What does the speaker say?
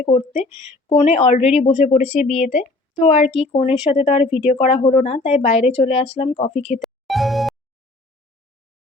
করতে কনে অলরেডি বসে পড়েছে বিয়েতে। তো আর কি, কনের সাথে তো আর ভিডিও করা হলো না, তাই বাইরে চলে আসলাম কফি খেতে।